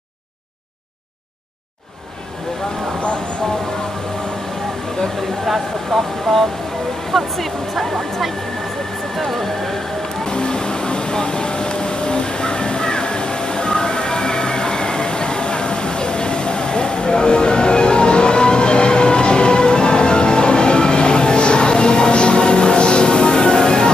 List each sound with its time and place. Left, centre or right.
5.4 s speech: centre
10.2 s vehicle: left